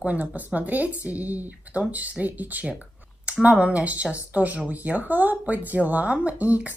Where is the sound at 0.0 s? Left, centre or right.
Right.